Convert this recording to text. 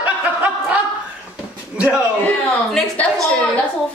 No. Damn. Next question. That's all.